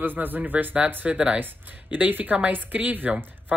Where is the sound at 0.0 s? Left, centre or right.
Right.